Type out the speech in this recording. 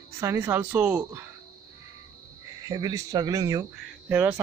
Sun is also heavily struggling you. There are